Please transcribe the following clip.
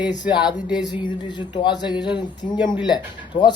Taste, அது taste, இது taste, dosa கீசை திங்க முடியல. தோசை.